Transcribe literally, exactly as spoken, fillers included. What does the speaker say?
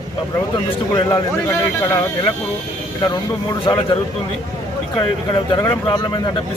ప్రభుత్వం దృష్టి కూడా వెళ్ళాలి. ఎందుకంటే ఇక్కడ నెలకు ఇట్లా రెండు మూడు సార్లు జరుగుతుంది. ఇక్కడ ఇక్కడ జరగడం ప్రాబ్లం ఏంటంటే.